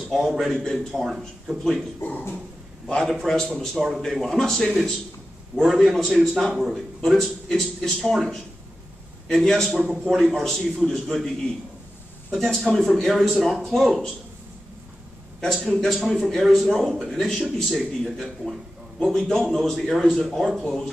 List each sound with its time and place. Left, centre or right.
0.1 s speech: centre
2.0 s speech: left
2.9 s a man's voice: centre
12.4 s speech: centre
15.4 s speech: centre